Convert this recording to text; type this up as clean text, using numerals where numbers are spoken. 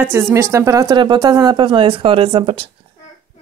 Zmierz temperaturę, bo tata na pewno jest chory, zobacz.